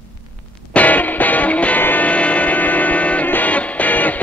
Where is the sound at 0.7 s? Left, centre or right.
Left.